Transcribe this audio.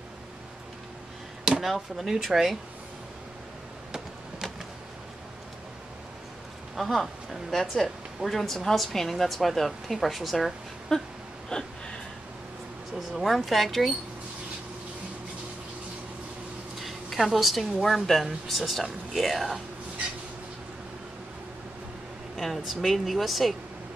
And now for the new tray. And that's it. We're doing some house painting, that's why the paintbrush was there. So this is a worm factory. Composting worm bin system. Yeah. And it's made in the USA.